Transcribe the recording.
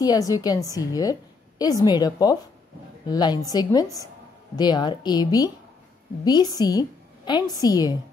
As you can see here, is made up of line segments. They are AB, BC and CA.